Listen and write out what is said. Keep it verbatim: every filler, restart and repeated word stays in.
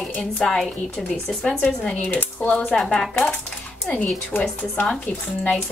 Inside each of these dispensers, and then you just close that back up, and then you twist this on, keeps them nice.